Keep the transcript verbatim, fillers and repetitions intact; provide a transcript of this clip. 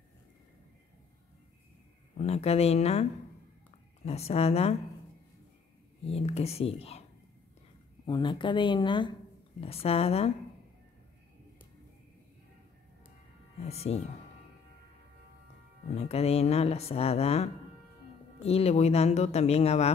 Una cadena, lazada y el que sigue. Una cadena, lazada, así. Una cadena, lazada, y le voy dando también abajo.